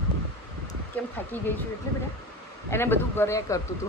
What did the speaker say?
કેમ થાકી ગઈ છું એટલે બધા એને બધું કર્યા કરતું હતું.